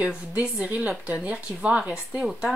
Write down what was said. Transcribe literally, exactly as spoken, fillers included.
Que vous désirez l'obtenir, qui va en rester autant.